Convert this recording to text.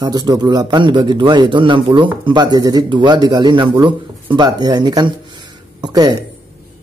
128 dibagi 2 yaitu 64 ya. Jadi 2 dikali 64 ya. Ini kan oke.